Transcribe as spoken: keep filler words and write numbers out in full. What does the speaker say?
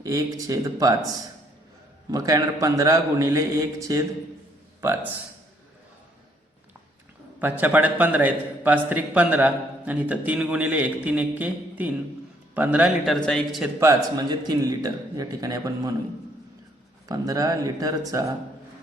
एक छेद पाच. मग काय येणार? पंधरा गुणिले एक छेद पाच. पाचच्या पाड्यात पंधरा आहेत, पाच त्रिक पंधरा आणि इथं तीन गुणिले एक, तीन एक्के तीन. पंधरा लिटरचा एक छेद पाच म्हणजे तीन लिटर. या ठिकाणी आपण म्हणू पंधरा लिटरचा.